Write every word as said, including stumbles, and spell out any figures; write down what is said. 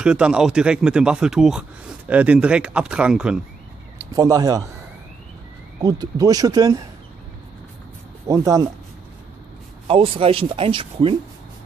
Schritt dann auch direkt mit dem Waffeltuch äh, den Dreck abtragen können. Von daher gut durchschütteln und dann ausreichend einsprühen.